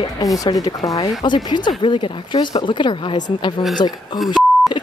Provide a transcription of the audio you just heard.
And he started to cry. I was like, Pyun's a really good actress, but look at her eyes, and everyone was like, oh.